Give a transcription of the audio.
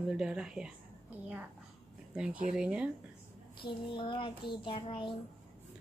Ambil darah ya? Iya. Yang kirinya? Kirinya didarahin.